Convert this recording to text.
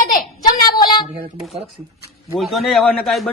તે ચમ ના બોલા? મારી હારે તો બહુ કડક છે. બોલતો નહીં હવે નકાઈ.